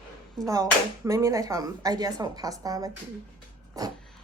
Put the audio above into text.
เราไม่มีอะไรทำไอเดียสั่งพาสต้ามากิน